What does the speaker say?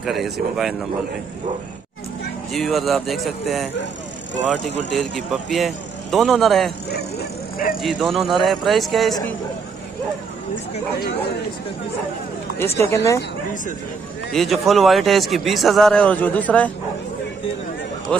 करें इसी mobile number पे। जी व्यूअर्स, आप देख सकते हैं कोहाटी गुलटेर की पप्पी है, दोनों नर है जी, दोनों नर है। प्राइस क्या है इसकी? इसके कितने? ये जो फुल वाइट है इसकी 20,000 है और जो दूसरा है वो।